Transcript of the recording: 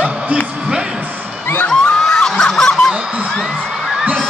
This place. Yeah, I love this place. Yes.